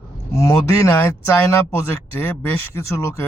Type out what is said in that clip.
মদিনায় চায়না প্রজেক্টে বেশ কিছু লোকের।